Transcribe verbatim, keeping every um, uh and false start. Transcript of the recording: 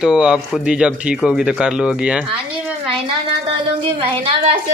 तो आप खुद ही जब ठीक होगी तो कर लोगी हैं। हाँ जी, मैं महीना ना धो लूंगी, महीना वैसे।